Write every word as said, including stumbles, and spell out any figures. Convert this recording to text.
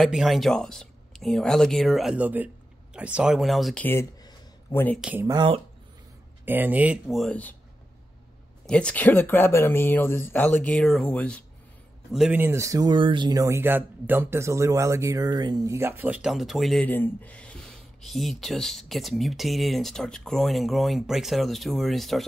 Right behind Jaws. You know, Alligator, I love it. I saw it when I was a kid, when it came out, and it was, it scared the crap out of me. You know, this alligator who was living in the sewers, you know, he got dumped as a little alligator and he got flushed down the toilet, and he just gets mutated and starts growing and growing, breaks out of the sewer and starts